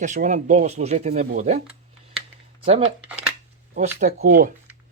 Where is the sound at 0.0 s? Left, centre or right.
Right.